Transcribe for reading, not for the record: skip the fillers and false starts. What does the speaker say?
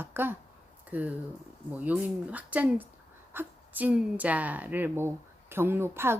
아까 그 뭐 용인 확진자를 뭐 경로 파악.